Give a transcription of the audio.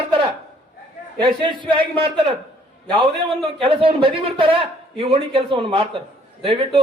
ಮಾಡ್ತಾರ, ಯಶಸ್ವಿಯಾಗಿ ಮಾಡ್ತಾರ. ಯಾವುದೇ ಒಂದು ಕೆಲಸವನ್ನು ಬದಿ ಬಿಡ್ತಾರ, ಈ ಓಣಿ ಕೆಲಸವನ್ನು ಮಾಡ್ತಾರೆ. ದಯವಿಟ್ಟು.